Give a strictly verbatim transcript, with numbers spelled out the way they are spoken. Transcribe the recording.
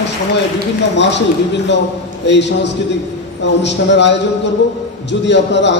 সময়ে, বিভিন্ন মাসে বিভিন্ন এই সাংস্কৃতিক অনুষ্ঠানের আয়োজন করব। যদি আপনারা।